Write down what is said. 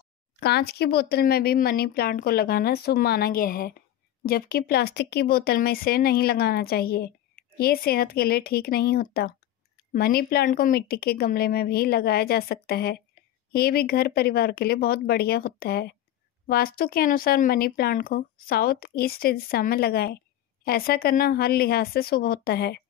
कांच की बोतल में भी मनी प्लांट को लगाना शुभ माना गया है, जबकि प्लास्टिक की बोतल में इसे नहीं लगाना चाहिए। ये सेहत के लिए ठीक नहीं होता। मनी प्लांट को मिट्टी के गमले में भी लगाया जा सकता है। ये भी घर परिवार के लिए बहुत बढ़िया होता है। वास्तु के अनुसार मनी प्लांट को साउथ ईस्ट दिशा में लगाएं। ऐसा करना हर लिहाज से शुभ होता है।